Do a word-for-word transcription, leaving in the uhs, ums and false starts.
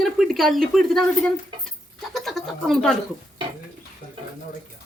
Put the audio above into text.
ഇങ്ങനെ പിടിക്കുക, അള്ളി പിടിച്ചിട്ട് അങ്ങോട്ട് ഞാൻ ചക്ക ചക്ക ചക്ക അങ്ങോട്ട് അടുക്കും.